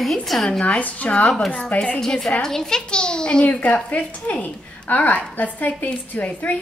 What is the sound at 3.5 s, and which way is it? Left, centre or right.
A woman's voice, left.